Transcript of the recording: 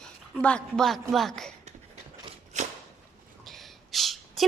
Bak bak bak. Şş,